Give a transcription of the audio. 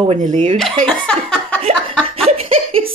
When you leave. In case.